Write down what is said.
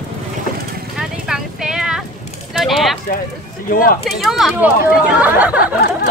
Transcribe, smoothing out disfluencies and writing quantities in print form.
Đi bằng xe lôi đạp. Xe vua. Xe vua.